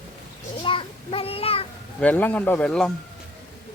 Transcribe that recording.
വെള്ളം കണ്ടോ? വെള്ളം.